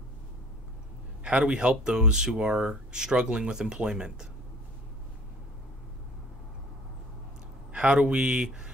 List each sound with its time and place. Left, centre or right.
1.2 s speech: right
7.7 s speech: right